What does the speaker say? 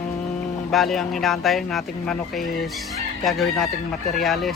Bali ang inaantay nating manok is gagawin nating materyales.